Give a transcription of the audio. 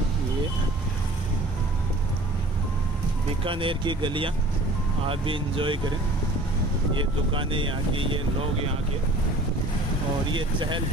ये बीकानेर की गलियां आप भी इंजॉय करें। ये दुकानें यहाँ की, ये लोग यहाँ के, और ये चहल।